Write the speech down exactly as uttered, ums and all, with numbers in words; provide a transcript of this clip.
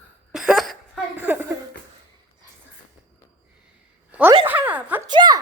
살이 쪘어요. 어민 하나 박주야.